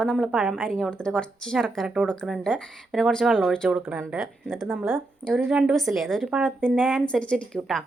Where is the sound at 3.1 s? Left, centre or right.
Centre.